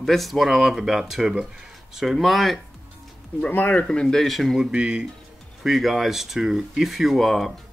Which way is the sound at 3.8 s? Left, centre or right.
Centre.